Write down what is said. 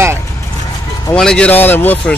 I want to get all them woofers.